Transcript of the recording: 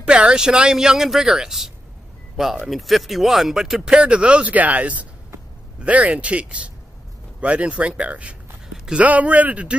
Barish, and I am young and vigorous. Well, I mean, 51, but compared to those guys, they're antiques. Right in Frank Barish. Because I'm ready to do